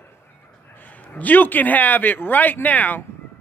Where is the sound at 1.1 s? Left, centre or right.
Left.